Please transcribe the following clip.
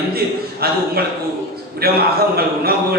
அது உங்களுக்கு உரமாக உங்கள் உணவு.